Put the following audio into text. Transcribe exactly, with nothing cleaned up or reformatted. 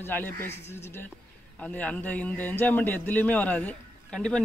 ஜாலியாக பேசி சிரிச்சுட்டு அந்த அந்த இந்த என்ஜாய்மெண்ட் எதுலேயுமே வராது. கண்டிப்பாக.